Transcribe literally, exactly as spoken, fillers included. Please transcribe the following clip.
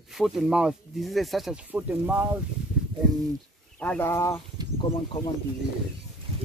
Foot and mouth diseases such as foot and mouth and other common common diseases.